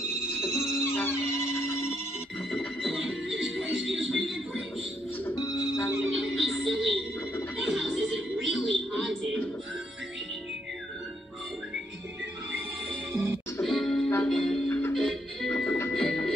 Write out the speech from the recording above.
This place gives me the creeps. Don't be silly. That house isn't really haunted.